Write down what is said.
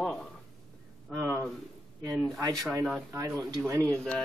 Law. And I try not, I don't do any of that.